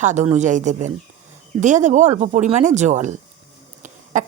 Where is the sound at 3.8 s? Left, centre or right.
Right.